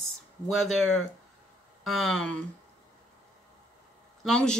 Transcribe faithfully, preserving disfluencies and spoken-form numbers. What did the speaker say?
Whether, um, long as